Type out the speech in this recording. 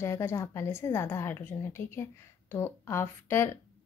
जाएगा जहाँ पहले से ज़्यादा हाइड्रोजन है, ठीक है। तो आफ्टर।